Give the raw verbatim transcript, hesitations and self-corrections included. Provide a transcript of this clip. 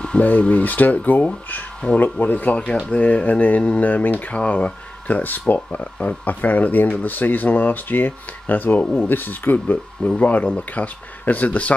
Maybe Sturt Gorge, have a look what it's like out there, and then uh, Minkarra to that spot I, I found at the end of the season last year. And I thought, oh, this is good, but we're right on the cusp. And so the sun.